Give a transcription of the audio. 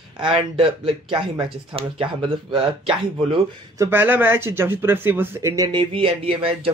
And like क्या ही matches था, मैं क्या मतलब क्या ही बोलूँ। तो पहला match Jamshedpur FC versus Indian Navy and ये मैच।